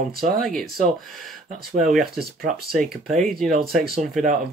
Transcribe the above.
On target. So that's where we have to perhaps take a page, you know, take something out of